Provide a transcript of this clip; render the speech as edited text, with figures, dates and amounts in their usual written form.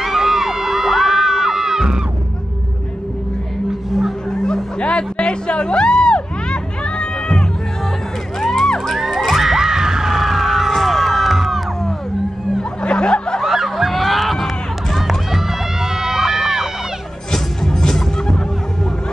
Yes, facial! Woo!